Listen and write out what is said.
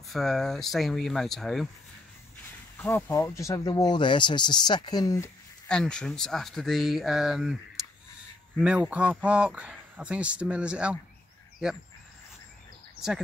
For staying with your motorhome. Car park just over the wall there, so it's the second entrance after the mill car park. I think it's the mill, is it, El? Yep. Second.